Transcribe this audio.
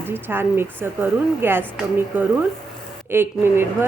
छान मिक्स करून गॅस कमी करून 1 मिनिटभर.